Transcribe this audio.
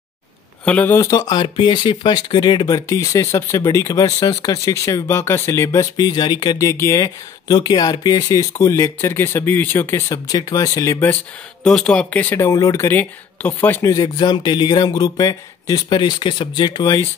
Hello दोस्तों, RPSC first grade भर्ती से सबसे बड़ी खबर, संस्कृत शिक्षा विभाग का सिलेबस भी जारी कर दिया गया है, जो कि RPSC school lecture के सभी विषयों के subject wise syllabus. दोस्तों आप कैसे डाउनलोड करें, तो first news exam Telegram group है जिस पर इसके सब्जेक्ट वाइज।